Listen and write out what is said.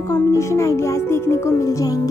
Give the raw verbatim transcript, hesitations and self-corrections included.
Combination ideas देखने को मिल जाएंगे।